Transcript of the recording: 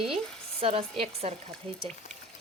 સરસ એક સરખા થઈ જાય.